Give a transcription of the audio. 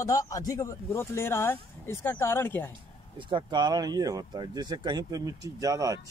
पौधा अधिक ग्रोथ ले रहा है, इसका कारण क्या है? इसका कारण ये होता है, जैसे कहीं पे मिट्टी ज़्यादा अच्छी।